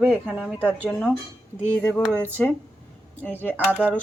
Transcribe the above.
এখানে আমি তার জন্য দিয়ে দেবো রয়েছে এই যে আদা।